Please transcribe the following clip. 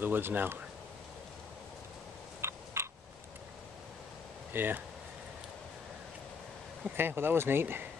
The woods now. Yeah. Okay, well that was neat.